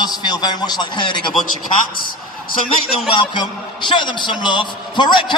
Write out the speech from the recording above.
Does feel very much like herding a bunch of cats. So make them welcome, show them some love for Red.